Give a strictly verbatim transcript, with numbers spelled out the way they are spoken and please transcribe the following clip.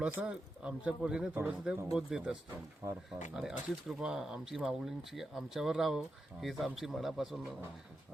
थोडंसं आमच्या परीने थोडंसं ते बोध देत असतो. फार फार. आणि अशीच कृपा आमची माऊलींची आमच्यावर राहो, हीच आमची मनापासून.